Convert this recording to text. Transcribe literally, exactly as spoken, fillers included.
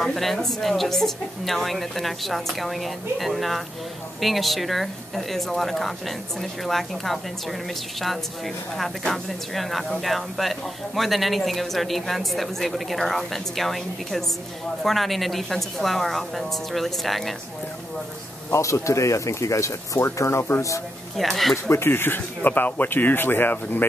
Confidence and just knowing that the next shot's going in, and uh, being a shooter is a lot of confidence, and if you're lacking confidence, you're gonna miss your shots. If you have the confidence, you're gonna knock them down. But more than anything, it was our defense that was able to get our offense going, because if we're not in a defensive flow, our offense is really stagnant. Also today, I think you guys had four turnovers. Yeah. Which, which is about what you usually have in